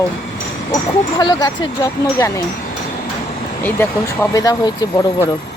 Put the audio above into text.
ও খুব ভালো গাছের যত্ন জানে। এই দেখো সবেদা হয়েছে বড় বড়।